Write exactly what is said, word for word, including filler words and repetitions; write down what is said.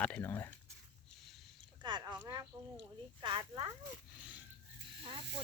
ดให้น้องเลย อากาศออกงามกว่าหมู่ดิกาดหลาย หาป